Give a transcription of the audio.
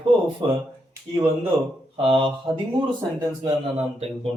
Hope ಈ ಒಂದು 13 ಸೆಂಟೆನ್ಸ್ಗಳನ್ನ ನಾನು ತೆಗೆದುಕೊಂಡು.